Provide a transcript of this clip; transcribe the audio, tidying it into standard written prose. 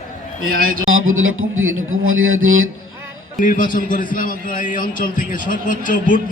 এই আয়োজন أعبد لكم دينكم ولي دين। নির্বাচন করেছিলাম, আপনারা এই অঞ্চল থেকে সর্বোচ্চ ভোট।